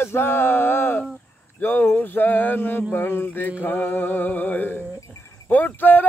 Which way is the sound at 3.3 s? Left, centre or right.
Left.